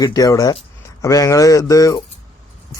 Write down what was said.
കിട്ടി അവിടെ. അപ്പോൾ ഞങ്ങൾ ഇത്.